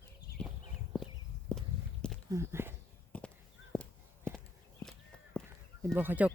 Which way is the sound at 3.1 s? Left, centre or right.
Centre.